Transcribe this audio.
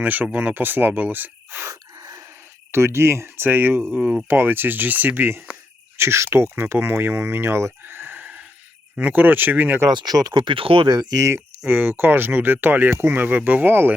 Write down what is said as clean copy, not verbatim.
Щоб воно послабилось. Тоді цей палець із JCB, чи шток ми, по-моєму, міняли. Ну, коротше, він якраз чітко підходив і кожну деталь, яку ми вибивали,